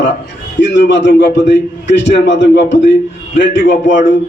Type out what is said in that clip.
హిందూ మతం గొప్పది, క్రిస్టియన్ మతం గొప్పది, రెడ్డి గొప్పవాడు.